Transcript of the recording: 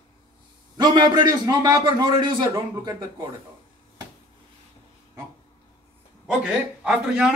No map reduce, no mapper, no reducer. Don't look at that code at all. No. Okay, after Jnana.